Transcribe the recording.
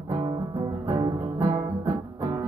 (no speech)